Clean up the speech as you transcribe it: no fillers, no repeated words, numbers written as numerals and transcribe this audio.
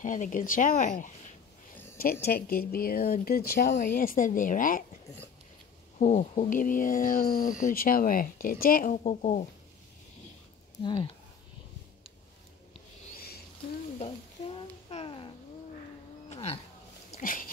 Had a good shower. Cheche give you a good shower yesterday, right? Who give you a good shower? Cheche or Coco? Good shower.